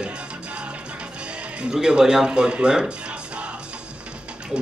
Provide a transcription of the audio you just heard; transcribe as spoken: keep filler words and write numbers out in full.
Другия вариант, който е,